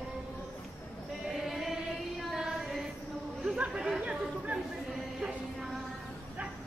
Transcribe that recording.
Giuseppe Vigneti su.